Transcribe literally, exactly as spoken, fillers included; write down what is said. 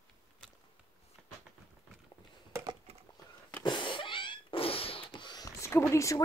Scooby.